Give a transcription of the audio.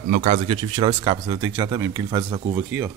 No caso aqui eu tive que tirar o escape, você vai ter que tirar também, porque ele faz essa curva aqui, ó.